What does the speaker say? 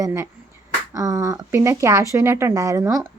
തന്നെ. പിന്നെ cashew nut ഉണ്ടായിരുന്നു.